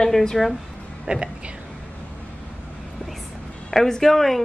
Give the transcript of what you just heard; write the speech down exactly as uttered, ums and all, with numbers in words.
Ender's room. My bag. Nice. I was going.